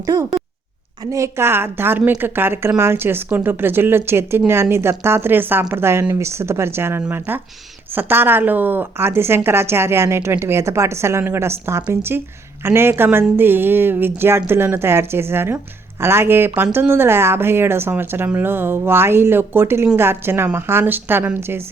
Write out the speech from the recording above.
అనేక ధార్మిక కార్యక్రమాలు చేసుకుంటూ ప్రజల్లో చైతన్యాన్ని, దత్తాత్రేయ సాంప్రదాయాన్ని విస్తృతపరిచారనమాట. సతారాలో ఆదిశంకరాచార్య అనేటువంటి వేద పాఠశాలను కూడా స్థాపించి అనేక మంది విద్యార్థులను తయారు చేశారు. అలాగే 1957వ సంవత్సరంలో వాయిలో కోటిలింగార్చన మహానుష్ఠానం చేసి.